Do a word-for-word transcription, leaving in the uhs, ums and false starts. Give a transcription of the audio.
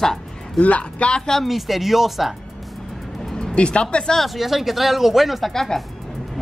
La caja misteriosa. Y está pesada, so ya saben que trae algo bueno esta caja.